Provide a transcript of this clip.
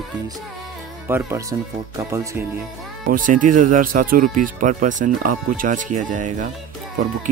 Rupees per person for couples के लिए और 37,700 रुपीज़ पर पर्सन आपको चार्ज किया जाएगा फॉर बुकिंग।